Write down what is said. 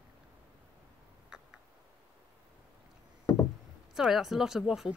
Sorry, that's a lot of waffle.